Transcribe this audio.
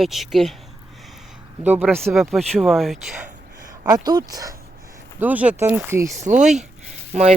Очки добре себе почувають. А тут дуже тонкий слой.